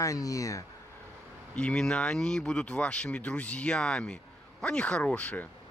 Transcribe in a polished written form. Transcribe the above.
Именно они будут вашими друзьями. Они хорошие.